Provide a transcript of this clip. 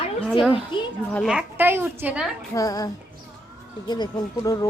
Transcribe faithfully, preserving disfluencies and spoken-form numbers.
ভালো ভালো। একটাই উঠছে না? হ্যাঁ, ঠিক দেখুন পুরো।